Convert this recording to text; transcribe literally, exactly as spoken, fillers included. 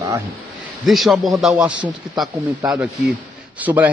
Deixa eu abordar o assunto que está comentado aqui sobre a